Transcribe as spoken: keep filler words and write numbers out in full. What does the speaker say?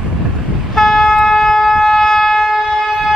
(no speech)